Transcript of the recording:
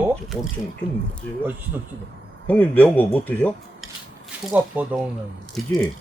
엄청 좀. 아, 싫어, 싫어. 형님 매운 거 못 드셔? 속 아파, 너무 매워. 그지?